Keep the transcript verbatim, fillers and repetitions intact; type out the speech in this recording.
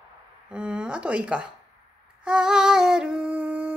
うん、あとはいいか。会える。